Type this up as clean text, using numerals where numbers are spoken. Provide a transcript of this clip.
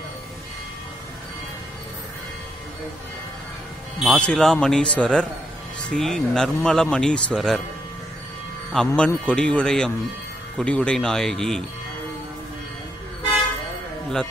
Masilamaniswarar, Sri நர்மலமணீஸ்வரர், Amman கொடியுடை Nayaki.